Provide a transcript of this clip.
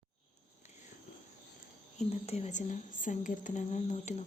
ഇന്നത്തെ വചനം സങ്കീർത്തനങ്ങൾ 130.